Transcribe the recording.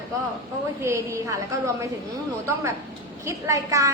ก็โอเคดีค่ะ แล้วก็รวมไปถึงหนูต้องแบบคิดรายการ